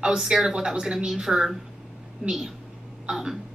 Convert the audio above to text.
I was scared of what that was going to mean for me.